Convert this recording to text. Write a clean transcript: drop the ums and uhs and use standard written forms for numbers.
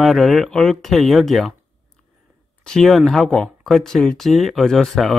말을 옳게 여겨 지연하고 거칠지 어조사.